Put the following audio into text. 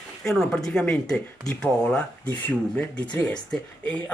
Erano praticamente di Pola, di Fiume, di Trieste e